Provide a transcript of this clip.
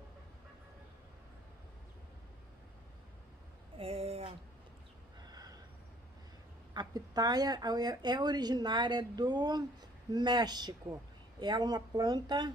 A pitaia é originária do México. Ela é uma planta.